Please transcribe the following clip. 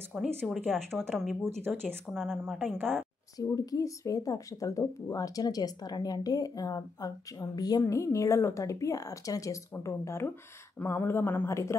చేసుకొని శివుడికి అష్టోత్తరం విభూతితో చేసుకున్నాను అనమాట. ఇంకా శివుడికి శ్వేత అక్షతలతో అర్చన చేస్తారండి. అంటే బియ్యంని నీళ్ళల్లో తడిపి అర్చన చేసుకుంటూ ఉంటారు. మామూలుగా మనం హరిద్ర.